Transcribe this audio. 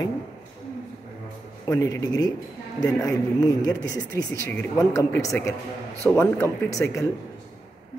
180 degree, then I will be moving here. This is 360 degree, one complete cycle. So one complete cycle.